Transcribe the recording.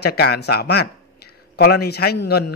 ชการสามารถ กรณีใช้เงิน